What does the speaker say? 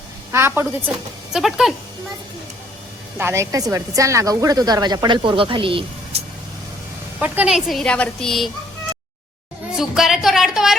हा, पडू दे, चल चल पटकन. दादा एकटाच आहे वरती. चल ना ग, उघडतो दरवाजा, पडल पोरग खाली. पटकन यायचं वीरावरती. चूक करे तो रडतो.